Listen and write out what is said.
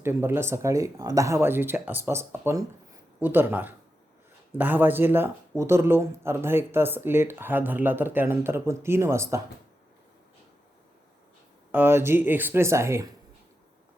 सप्टेंबरला सकाळी 10 वाजेच्या आसपास आपण उतरणार. 10 वाजेला उतरलो, अर्धा एक तास लेट हा धरला तर त्यानंतर आपण 3 वाजता जी एक्सप्रेस आहे.